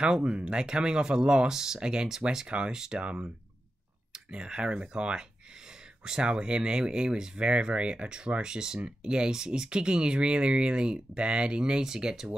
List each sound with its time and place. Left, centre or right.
0.0 s speech: centre